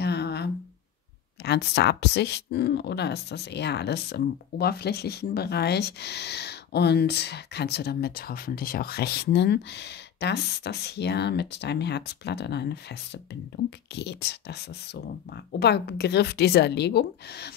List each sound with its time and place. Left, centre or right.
0.0 s a sound: left
1.4 s speech: left
13.9 s speech: left
15.6 s speech: left